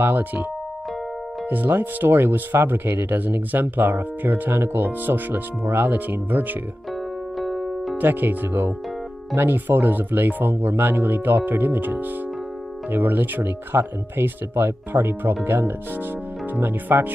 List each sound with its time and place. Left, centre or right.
0.0 s speech: right
1.5 s speech: right
5.9 s speech: right
7.3 s music: centre
8.0 s speech: right